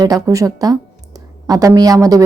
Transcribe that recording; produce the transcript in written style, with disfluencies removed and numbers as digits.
टाकू शकता. आता मी यामध्ये.